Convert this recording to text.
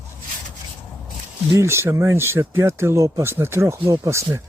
Більше, менше, п'ятилопасне, трьохлопасне.